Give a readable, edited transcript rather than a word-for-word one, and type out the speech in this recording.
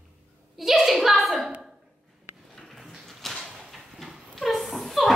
Ieși din clasă!